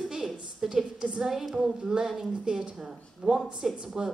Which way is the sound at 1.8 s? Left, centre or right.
Right.